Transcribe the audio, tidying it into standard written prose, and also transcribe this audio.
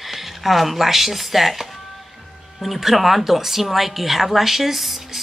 Lashes that when you put them on don't seem like you have lashes.